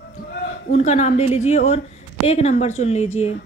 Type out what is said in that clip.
उनका नाम ले लीजिए और एक नंबर चुन लीजिए।